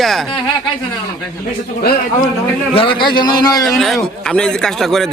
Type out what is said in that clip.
আপনি এই যে কাজটা করে।